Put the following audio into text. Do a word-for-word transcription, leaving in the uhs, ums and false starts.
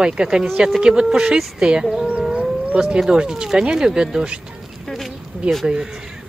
Ой, как они сейчас такие вот пушистые. После дождичка. Они любят дождь. Бегают.